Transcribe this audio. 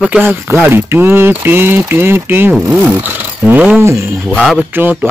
क्या है? गाड़ी, T T T T, वाह बच्चों, तो।